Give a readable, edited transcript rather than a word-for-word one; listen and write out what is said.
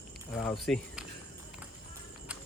હવે આવશે.